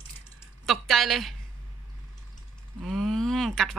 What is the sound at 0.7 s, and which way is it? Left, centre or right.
Speech, centre.